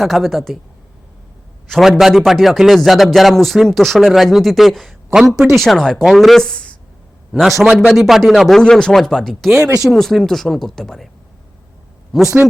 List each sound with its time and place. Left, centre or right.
0.0 s a man's voice: centre
1.6 s a man's voice: centre
5.6 s speech: centre
7.6 s a man's voice: centre
9.6 s speech: right
9.8 s a man's voice: centre
12.1 s a man's voice: centre